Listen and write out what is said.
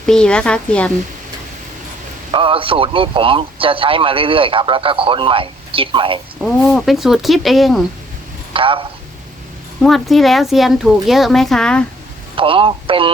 ปีแล้วคะเซียน สูตรนี่ผมจะใช้มาเรื่อยๆครับ แล้วก็ค้นใหม่คิดใหม่ โอ้ เป็นสูตรคิดเอง ครับ งวดที่แล้วเซียนถูกเยอะไหมคะ ผมเป็น